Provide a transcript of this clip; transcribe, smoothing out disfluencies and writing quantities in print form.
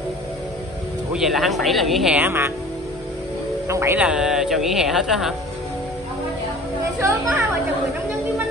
Ủa vậy là tháng 7 là nghỉ hè mà. Tháng 7 là cho nghỉ hè hết đó hả? Ngày xưa có hai vợ chồng người nông dân đi.